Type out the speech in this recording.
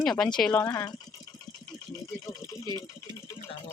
Nyuam pas ntses los na.